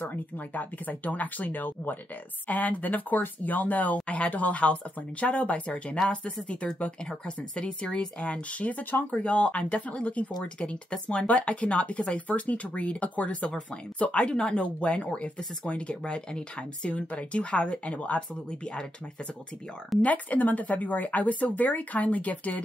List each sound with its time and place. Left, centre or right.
0.0 s speech: left
7.1 s speech: centre
20.0 s speech: left